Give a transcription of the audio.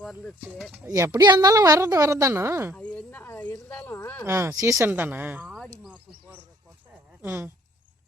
வந்துச்சு. எப்படியா இருந்தாலும் வர்றது வர்றதுதானா? அது என்ன இருந்தாலும். ஆ, சீசன் தானே. ஆடி மாதம் போடுற கொட்டை. ம்.